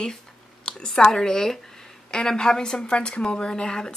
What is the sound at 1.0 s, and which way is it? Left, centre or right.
A woman's voice, centre.